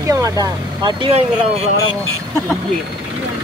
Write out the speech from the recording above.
மாட்டேன், அடி வாங்கிக்கிறாங்க.